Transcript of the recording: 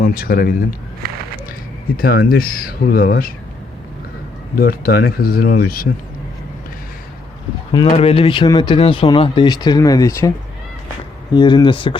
Çıkarabildim. Bir tane de şurada var. 4 tane kızdırma bujisi. Bunlar belli bir kilometreden sonra değiştirilmediği için yerinde sıkı.